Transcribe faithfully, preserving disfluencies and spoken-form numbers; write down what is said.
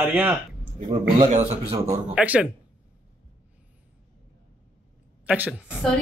एक बार बोलना क्या था सर, फिर से बताओ। Action action. Sorry.